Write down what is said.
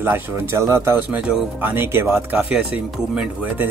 Last one चल रहा था, उसमें जो आने के बाद काफ़ी ऐसे इम्प्रूवमेंट हुए थे।